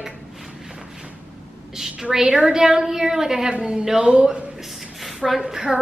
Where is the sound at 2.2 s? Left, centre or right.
Right.